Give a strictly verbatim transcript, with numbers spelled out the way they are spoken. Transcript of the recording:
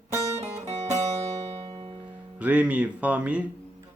Re, mi, fa, mi.